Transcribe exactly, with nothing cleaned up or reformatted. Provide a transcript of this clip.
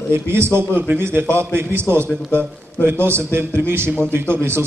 Episcop, îl primiți de fapt pe Hristos, pentru că noi toți suntem trimiși și Mântuitorul Iisus.